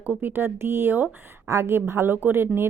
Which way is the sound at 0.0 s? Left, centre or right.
Right.